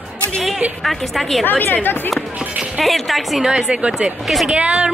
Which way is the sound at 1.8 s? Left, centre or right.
Left.